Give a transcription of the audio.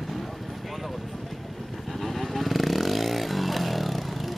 বন্ধ করুন।